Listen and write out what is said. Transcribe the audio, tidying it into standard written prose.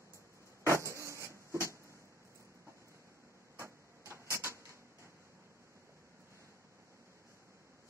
(no speech)